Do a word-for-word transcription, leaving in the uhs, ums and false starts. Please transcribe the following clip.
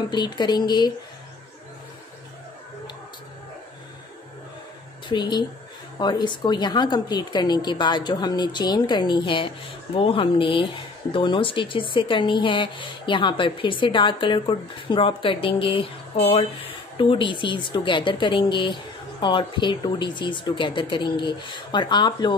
Complete करेंगे three, और इसको यहाँ कंप्लीट करने के बाद जो हमने चेन करनी है वो हमने दोनों स्टिचेस से करनी है। यहाँ पर फिर से डार्क कलर को ड्रॉप कर देंगे और to D Cs together करेंगे और फिर to D Cs together करेंगे। और आप लोग।